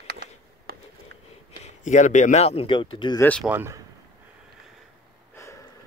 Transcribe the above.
You got to be a mountain goat to do this one.